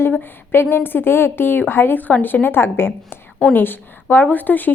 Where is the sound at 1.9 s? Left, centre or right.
Left.